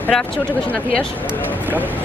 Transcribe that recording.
Rafciu, czego się napijesz?